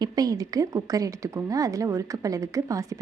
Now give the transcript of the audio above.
இப்போ இதுக்கு குக்கர் எடுத்துக்கோங்க. அதில் ஒரு கப் அளவுக்கு பாசி.